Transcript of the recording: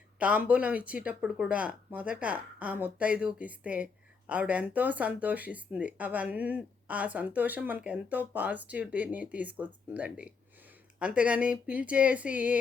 తాంబూలం ఇచ్చేటప్పుడు కూడా మొదట ఆ ముత్తైదువుకి ఇస్తే ఆవిడ ఎంతో సంతోషిస్తుంది. ఆ సంతోషం మనకు ఎంతో పాజిటివిటీని తీసుకొస్తుందండి. అంతేగాని పిలిచేసి.